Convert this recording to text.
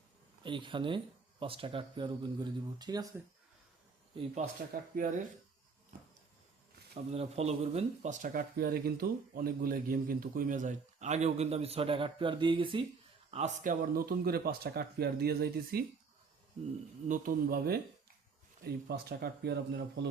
এইখানে 5টা কাঠ পেয়ার ওপেন করে দিব, ঠিক আছে? এই 5টা কাঠ পেয়ারের আপনারা ফলো করবেন। 5টা কাঠ পেয়ারে কিন্তু অনেকগুলো গেম কিন্তু কমে যায়। আগেও কিন্তু আমি 6টা কাঠ পেয়ার দিয়ে গেছি, আজকে আবার নতুন করে 5টা কাঠ পেয়ার দিয়ে যাইতেছি নতুনভাবে। এই 5টা কাঠ পেয়ার আপনারা ফলো।